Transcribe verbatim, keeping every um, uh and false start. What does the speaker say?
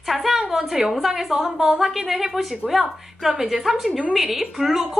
자세한 건 제 영상에서 한번 확인을 해보시고요. 그러면 이제 삼십육 밀리미터 블루.